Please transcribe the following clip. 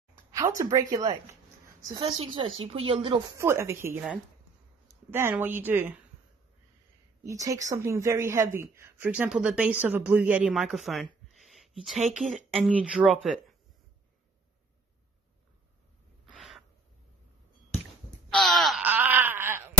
How to break your leg. So first things first, you put your little foot over here, you know. Then what you do, you take something very heavy. For example, the base of a Blue Yeti microphone. You take it and you drop it.